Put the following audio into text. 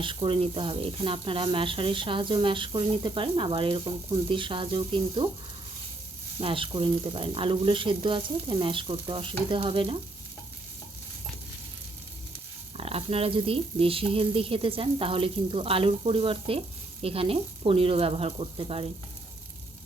Mash করে নিতে হবে। এখানে আপনারা ম্যাশারের সাহায্যেও ম্যাশ করে নিতে পারেন, আবার এরকম খুন্তির সাহায্যেও কিন্তু ম্যাশ করে নিতে পারেন। আলুগুলো সেদ্ধ আছে, তাই ম্যাশ করতে অসুবিধা হবে না। আর আপনারা যদি বেশি হেলদি খেতে চান তাহলে কিন্তু আলুর পরিবর্তে এখানে পনিরও ব্যবহার করতে পারেন।